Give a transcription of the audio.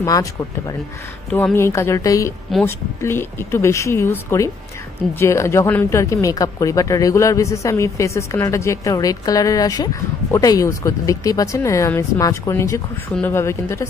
Much করতে পারেন। তো আমি এই কাজলটাই মোস্টলি একটু বেশি ইউজ করি যে যখন আমি একটু আর কি মেকআপ করি, বাট রেগুলার বেসিসে আমি ফেসেস কানাডা যে একটা রেড কালারের আসে ওটা ইউজ করতে। দেখতেই পাচ্ছেন আমি স্মাচ করে নিয়েছি, খুব সুন্দরভাবে কিন্তু এটা।